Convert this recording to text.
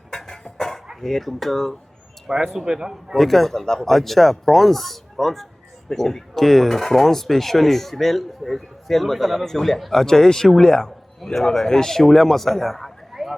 हे तुमचं. पाया सूप आहे ना? ठीक आहे. अच्छा, prawns. Prawns specially. Okay, prawns specially. Sale मसाला शिवल्या. अच्छा, हे शिवल्या. हे बघा, हे शिवल्या मसाल्या.